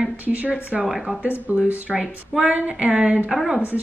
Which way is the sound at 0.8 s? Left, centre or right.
Centre.